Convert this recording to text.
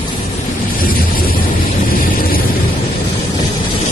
(no speech)